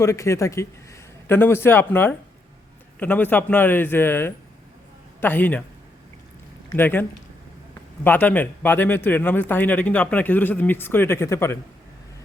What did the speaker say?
করে খেয়ে থাকি। এটার নাম হচ্ছে আপনার এই যে তাহিনা। দেখেন বাদামের তৈরি, এটার নাম হচ্ছে তাহিনা। এটা কিন্তু আপনারা খেজুরের সাথে মিক্স করে এটা খেতে পারেন।